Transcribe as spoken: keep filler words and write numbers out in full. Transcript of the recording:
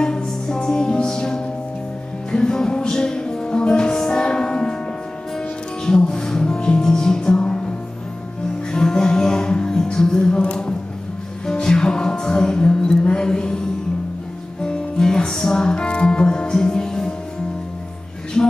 Cette illusion que vous rongez dans votre salon. Je m'en fous, j'ai dix-huit ans, rien derrière et tout devant. J'ai rencontré l'homme de ma vie hier soir en boîte de nuit. Je m'en